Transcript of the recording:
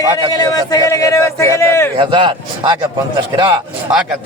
2000 আগে 50 টাকা আগে।